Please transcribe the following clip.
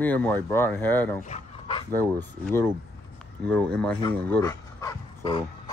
Me and my bro, I had them. They was little, little in my hand, little. So.